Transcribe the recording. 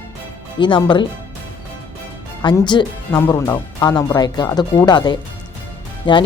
ഈ നമ്പറിൽ 5 നമ്പറുണ്ടാവും, ആ നമ്പർ അയക്കുക. അത് കൂടാതെ ഞാൻ